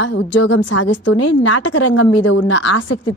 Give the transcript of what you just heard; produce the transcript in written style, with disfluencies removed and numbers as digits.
ఉద్యోగం సాగిస్తూనే నాటక రంగం మీద ఉన్న ఆసక్తి.